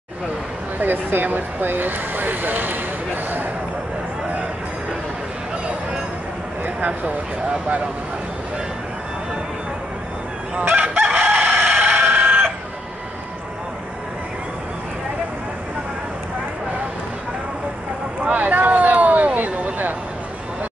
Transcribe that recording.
It's like a sandwich place. Where is it? What was that? You have to look it up. I don't know how to get there. Alright, so over there where we've been, over there.